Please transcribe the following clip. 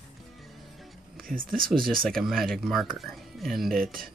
Because this was just like a magic marker, and it